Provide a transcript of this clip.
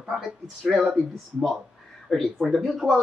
Pocket, it's relatively small. Okay, for the build quality,